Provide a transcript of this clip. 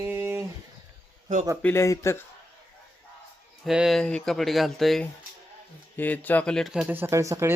हो का पिल्या इथं हे हे कपडे घालतंय, हे चॉकलेट खाते सकाळी सकाळी.